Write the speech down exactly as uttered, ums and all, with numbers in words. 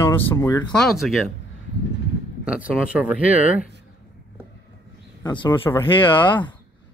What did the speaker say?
Notice some weird clouds again. Not so much over here. Not so much over here.